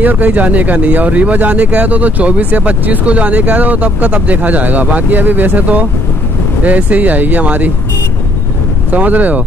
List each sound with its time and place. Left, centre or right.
0.0 s speech: right
8.9 s speech: right